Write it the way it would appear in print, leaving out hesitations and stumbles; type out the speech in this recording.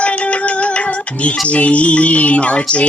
నీ చెయ్యి నా.